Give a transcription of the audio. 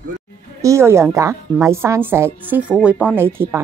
呢個羊架唔係生食，師傅會幫你鐵板。